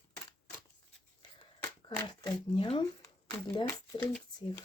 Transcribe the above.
Карта дня для стрільців.